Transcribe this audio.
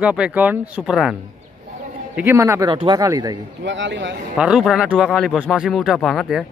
Juga pegon superan. Iki mana piro? Dua kali tadi? Dua kali, Mas. Baru beranak dua kali, Bos. Masih muda banget ya.